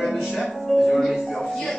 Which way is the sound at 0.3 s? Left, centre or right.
Centre.